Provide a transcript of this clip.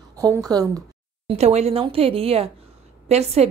roncando. Então ele não teria percebido.